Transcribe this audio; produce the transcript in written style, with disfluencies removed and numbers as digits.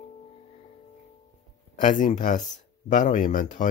از این پس برای من.